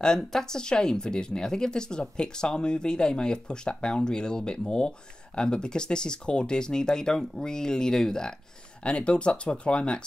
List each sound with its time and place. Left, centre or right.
0.0 s speech: centre
8.8 s speech: left